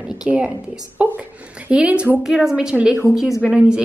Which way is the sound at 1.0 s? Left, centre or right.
Centre.